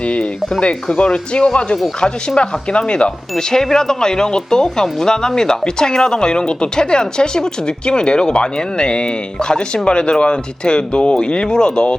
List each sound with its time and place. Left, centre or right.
1.1 s speech: left
3.3 s speech: centre